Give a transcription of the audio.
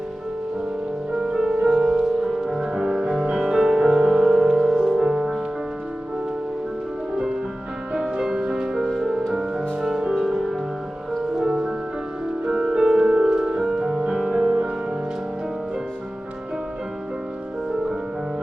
(no speech)